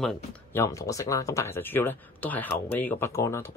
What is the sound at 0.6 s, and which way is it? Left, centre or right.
Speech, centre.